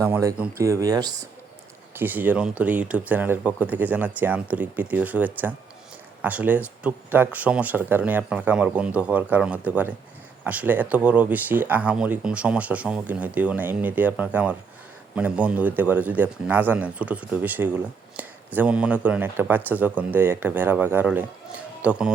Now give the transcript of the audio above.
আসসালামু আলাইকুম প্রিয় ভিউয়ার্স, কৃষিজের অন্তরে ইউটিউব চ্যানেলের পক্ষ থেকে জানাচ্ছি আন্তরিক প্রীতি ও শুভেচ্ছা। আসলে টুকটাক সমস্যার কারণে আপনার খামার বন্ধ হওয়ার কারণ হতে পারে। আসলে এত বড় বেশি আহামরি কোনো সমস্যার সম্মুখীন হইতেও না, এমনিতেই আপনার খামার মানে বন্ধ হইতে পারে যদি আপনি না জানেন ছোটো ছোটো বিষয়গুলো। যেমন মনে করেন একটা বাচ্চা যখন দেয় একটা ভেড়া বা গারলে, তখন।